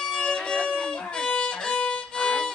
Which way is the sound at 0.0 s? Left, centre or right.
Centre.